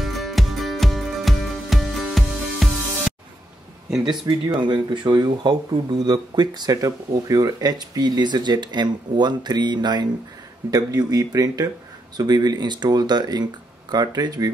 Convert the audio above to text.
In this video, I'm going to show you how to do the quick setup of your HP LaserJet M139WE printer. So we will install the ink cartridge. We